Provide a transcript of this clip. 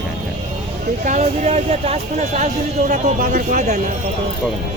এই কালো জিরা যে টাচ ফোনে চার্জ দিলি তো ওটা তো বাজার করা যায় না কত। কবে না।